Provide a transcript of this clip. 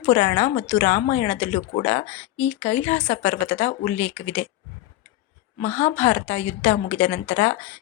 ಪುರಾಣ ಮತ್ತು ರಾಮಾಯಣದಲ್ಲೂ ಕೂಡ ಈ ಕೈಲಾಸ ಪರ್ವತದ ಉಲ್ಲೇಖವಿದೆ. ಮಹಾಭಾರತ ಯುದ್ಧ ಮುಗಿದ ನಂತರ.